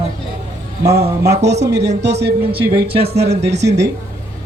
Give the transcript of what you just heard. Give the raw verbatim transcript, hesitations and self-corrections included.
మా మా కోసం మీరు ఎంతోసేపు నుంచి వెయిట్ చేస్తున్నారని తెలిసింది.